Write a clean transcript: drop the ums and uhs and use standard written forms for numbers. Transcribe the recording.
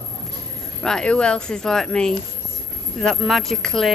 Right, who else is like me? That magically